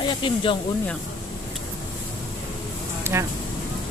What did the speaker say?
Kayak Kim Jong Un ya. Ya.